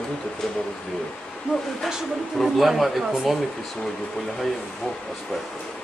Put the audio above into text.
Валюти треба розділити. Ну, те, що валюти Проблема немає в касах. економіки сьогодні полягає в двох аспектах.